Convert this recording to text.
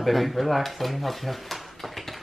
Baby, relax. Let me help you.